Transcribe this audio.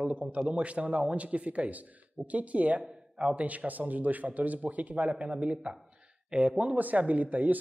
Do computador mostrando aonde que fica isso. O que que é a autenticação dos dois fatores e por que que vale a pena habilitar? Quando você habilita isso,